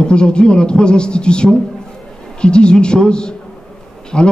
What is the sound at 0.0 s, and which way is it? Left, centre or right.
A man's voice, centre.